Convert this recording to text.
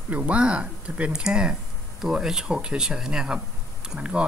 หรือว่าจะเป็นแค่ตัว h6 เฉยๆเนี่ยครับ มันก็